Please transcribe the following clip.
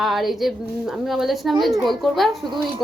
আর এই যে আমি বলেছিলাম যে ঝোল করবো, শুধু এই।